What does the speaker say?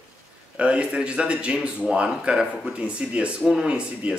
Este regizat de James Wan, care a făcut Insidious 1, Insidious.